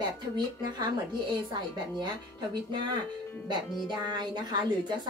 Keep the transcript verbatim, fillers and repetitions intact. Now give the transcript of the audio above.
แบบ twist นะคะ เหมือนที่เอใส่แบบนี้ twist หน้าแบบนี้ได้นะคะ หรือจะ